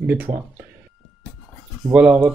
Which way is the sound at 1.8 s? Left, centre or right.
Centre.